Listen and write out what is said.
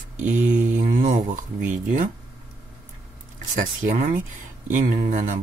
И новых видео со схемами именно на.